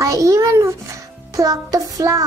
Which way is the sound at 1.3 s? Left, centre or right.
Right.